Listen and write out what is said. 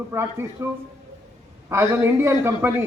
ప్రార్థిస్తూ, as an Indian company.